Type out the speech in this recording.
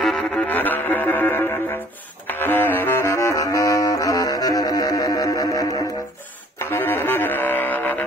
(no speech)